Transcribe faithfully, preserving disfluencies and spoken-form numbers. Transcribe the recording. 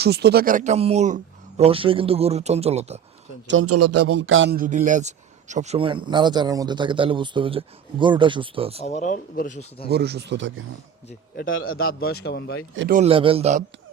সুস্থ থাকার একটা মূল রহস্য কিন্তু গরুর চঞ্চলতা। চঞ্চলতা এবং কান যদি লেজ সবসময় নাড়াচাড়ার মধ্যে থাকে তাহলে বুঝতে হবে যে গরুটা সুস্থ আছে। ওভারঅল গরু সুস্থ থাকে। গরু সুস্থ থাকে, হ্যাঁ। জি, এটার দাঁত বয়স কেমন ভাই? এটাও লেভেল দাঁত।